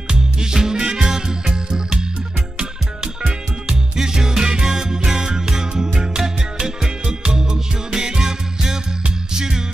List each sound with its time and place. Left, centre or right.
0.1 s music: centre
3.0 s music: right
7.1 s music: right